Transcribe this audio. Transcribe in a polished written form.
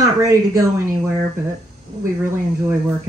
Not ready to go anywhere, but we really enjoy working.